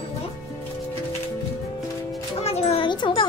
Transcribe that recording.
뭐야? 엄마 지금 2,500원.